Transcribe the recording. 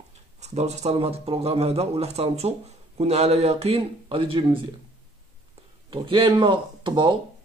تقدروا تحترم هذا ال programme هذا، ولا احترمته كنا على يقين غادي تجيب مزيان. Donc يا اما طبعو.